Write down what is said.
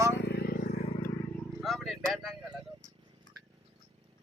มาเล่นแบดนั่งกันแล้ว